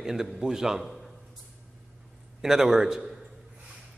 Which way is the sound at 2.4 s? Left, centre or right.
Centre.